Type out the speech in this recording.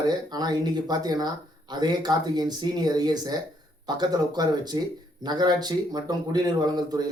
ஆனால் இன்றைக்கி பார்த்தீங்கன்னா அதே கார்த்திகேயன் சீனியர் ஐஏஎஸை பக்கத்தில் உட்கார வச்சு நகராட்சி மற்றும் குடிநீர் வழங்கல் துறையில்.